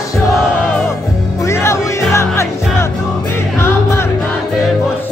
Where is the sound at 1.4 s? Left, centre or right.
Left.